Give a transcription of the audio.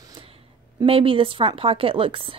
Maybe this front pocket looks